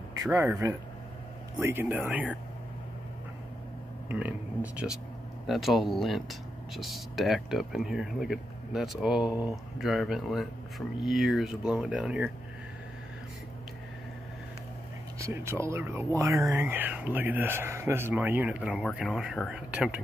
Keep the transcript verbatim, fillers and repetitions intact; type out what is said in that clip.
Dryer vent leaking down here. I mean, it's just, that's all lint just stacked up in here. Look at, that's all dryer vent lint from years of blowing down here. See, it's all over the wiring. Look at this. This is my unit that I'm working on, or attempting.